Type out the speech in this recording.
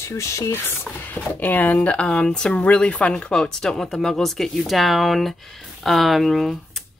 Two sheets and some really fun quotes. Don't let the muggles get you down.